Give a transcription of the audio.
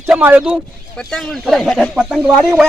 ચમ આવ્યો તું? પતંગ. અરે હેડ હેડ, પતંગ વાળી હોય.